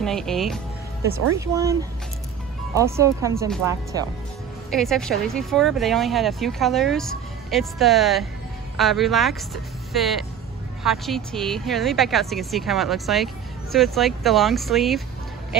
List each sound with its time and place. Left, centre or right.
0.0 s speech: centre
4.6 s speech: centre